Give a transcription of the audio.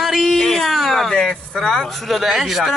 E sulla destra. Sulla destra.